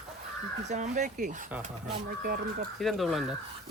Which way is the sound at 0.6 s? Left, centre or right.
Right.